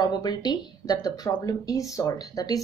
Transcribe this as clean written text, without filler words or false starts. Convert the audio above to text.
Probability that the problem is solved, that is